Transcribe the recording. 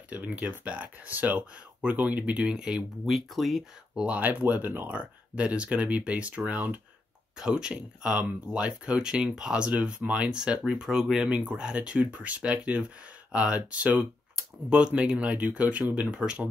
And give back. So we're going to be doing a weekly live webinar that is going to be based around coaching, life coaching, positive mindset reprogramming, gratitude, perspective. So both Megan and I do coaching. We've been in personal